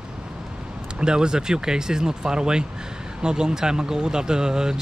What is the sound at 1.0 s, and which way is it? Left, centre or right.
Speech, right.